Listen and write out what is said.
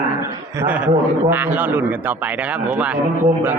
ครับ โพด อ่ะ รอลุ้นกันต่อไปนะครับผมว่าเบื้อง